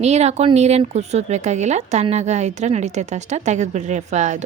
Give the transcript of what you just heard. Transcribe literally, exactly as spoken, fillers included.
ನೀರು ಹಾಕೊಂಡು ನೀರೇನು ಕುದಿಸೋದು ಬೇಕಾಗಿಲ್ಲ, ತಣ್ಣಗೆ ಇದ್ರೆ ನಡಿತೈತೆ ಅಷ್ಟೆ. ತೆಗೆದು ಬಿಡ್ರಿ ಅದು.